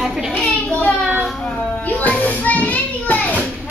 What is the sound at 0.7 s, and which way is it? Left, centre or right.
Speech, left.